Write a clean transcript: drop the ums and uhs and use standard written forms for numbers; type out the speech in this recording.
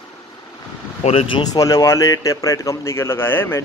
और ये जूस वाले टेपराइट कंपनी के लगाए हैं, मेड।